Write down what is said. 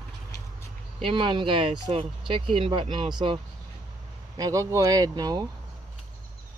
Yeah man, guys, so check in back now. So I go ahead now.